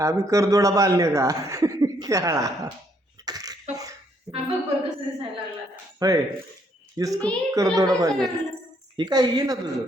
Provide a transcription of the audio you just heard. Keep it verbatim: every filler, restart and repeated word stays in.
अभी करदोडा बालने का खेळा. हा, बघ बरं कसं दिसायला लागला आता. होय, इसको करदोडा बालने. ही काय ये ना तुझं.